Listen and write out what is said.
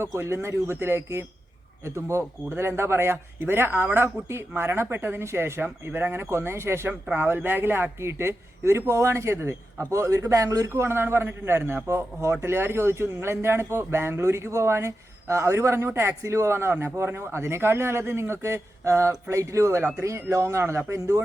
കൊല്ലുന്ന രൂപത്തിലേക്ക് എത്തുമ്പോൾ കൂടുതൽ എന്താ പറയുക, ഇവരെ അവിടെ കുട്ടി മരണപ്പെട്ടതിന് ശേഷം ഇവരങ്ങനെ കൊന്നതിന് ശേഷം ട്രാവൽ ബാഗിലാക്കിയിട്ട് ഇവർ പോവുകയാണ് ചെയ്തത്. അപ്പോൾ ഇവർക്ക് ബാംഗ്ലൂർക്ക് പോകണമെന്നാണ് പറഞ്ഞിട്ടുണ്ടായിരുന്നത്. അപ്പോൾ ഹോട്ടലുകാർ ചോദിച്ചു, നിങ്ങൾ എന്തിനാണ് ഇപ്പോൾ ബാംഗ്ലൂർക്ക് പോകാൻ? അവർ പറഞ്ഞു ടാക്സിയിൽ പോകാമെന്ന് പറഞ്ഞു. അപ്പോൾ പറഞ്ഞു അതിനേക്കാളും നല്ലത് നിങ്ങൾക്ക് ഫ്ലൈറ്റിൽ പോകാമല്ലോ, അത്രയും ലോങ് ആണല്ലോ. അപ്പോൾ എന്തുകൊണ്ട്